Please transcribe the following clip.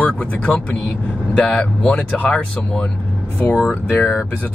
Work with the company that wanted to hire someone for their business.